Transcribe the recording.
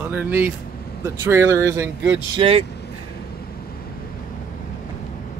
Underneath, the trailer is in good shape.